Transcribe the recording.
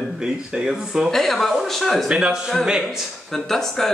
Milchshake, das ist so. Ey, aber ohne Scheiß. Wenn das schmeckt. Wenn das geil